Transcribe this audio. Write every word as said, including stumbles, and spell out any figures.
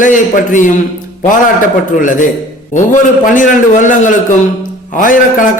சிலையை பற்றியும் பாராட்டப்பட்டுள்ளது. ஒவ்வொரு பன்னிரண்டு வருடங்களுக்கும் ஆயிரக்கணக்கான.